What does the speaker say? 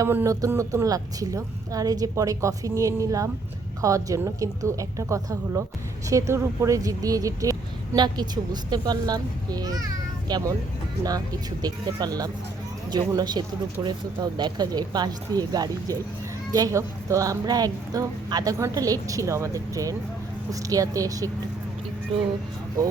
কেমন নতুন নতুন লাগছিল। আর এই যে পরে কফি নিয়ে নিলাম খাওয়ার জন্য। কিন্তু একটা কথা হলো, সেতুর উপরে দিয়ে যে ট্রেন, না কিছু বুঝতে পারলাম যে কেমন, না কিছু দেখতে পারলাম। যমুনা সেতুর উপরে তো তাও দেখা যায়, পাশ দিয়ে গাড়ি যায়। যাই হোক, তো আমরা একদম আধা ঘন্টা লেট ছিল আমাদের ট্রেন। কুষ্টিয়াতে এসে একটু একটু।